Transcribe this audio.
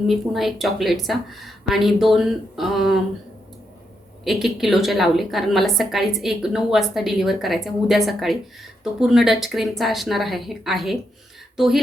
मी पुन्हा एक चॉकलेटचा आणि दोन 1-1 किलोचे लावले, कारण मला सकाळीच एक 9 वाजता डिलिव्हर करायचा आहे उद्या सकाळी. तो पूर्ण डच क्रीमचा असणार आहे. तोही.